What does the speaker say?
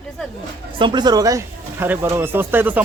संपली सर्व काय? अरे बरोबर, स्वस्त आहे तर.